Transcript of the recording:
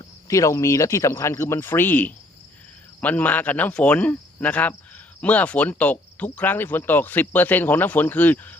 ที่เรามีและที่สำคัญคือมันฟรี มันมากับน้ำฝนนะครับ เมื่อฝนตกทุกครั้งที่ฝนตก 10%ของน้ำฝนคือ